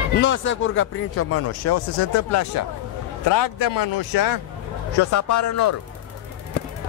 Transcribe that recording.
Nu o să curgă prin nicio mănușă, o să se întâmple așa. Trag de mănușă și o să apară norul.